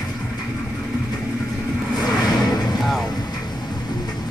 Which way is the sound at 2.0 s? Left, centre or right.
Left.